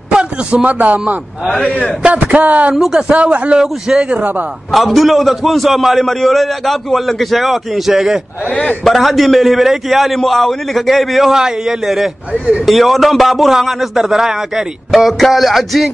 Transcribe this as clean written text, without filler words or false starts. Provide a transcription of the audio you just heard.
Bad isuma dhaamaan. Dadkan mugasaa wax loogu sheegi rabaa. Abdulow, dadkun Soomaali maryoolada gaabkii wallanka sheega waa kiin sheege. Bar haddii meel hibilaykiyaali mu'aawinilika geebiyo haaya yelere. Iyo odhon baabuur hanga anis dardaraayanga kari. Oo kaale cajiin.